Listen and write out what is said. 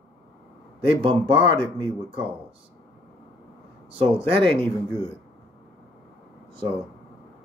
They bombarded me with calls. So that ain't even good. So.